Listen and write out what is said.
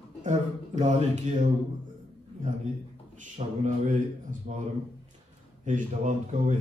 Ev lalîkî ew yanî şabûna wê ez barim hêj dewam dike wê.